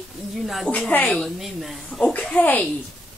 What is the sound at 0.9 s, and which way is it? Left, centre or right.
Speech, left.